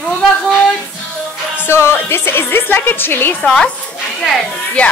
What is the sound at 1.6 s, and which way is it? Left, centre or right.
A woman's voice, left.